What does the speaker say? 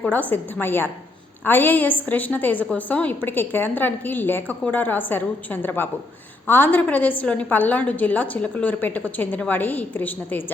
కూడా సిద్ధమయ్యారు. ఐఏఎస్ కృష్ణతేజ కోసం ఇప్పటికే కేంద్రానికి లేఖ కూడా రాశారు చంద్రబాబు. ఆంధ్రప్రదేశ్లోని పల్నాడు జిల్లా చిలకలూరిపేటకు చెందినవాడే ఈ కృష్ణతేజ.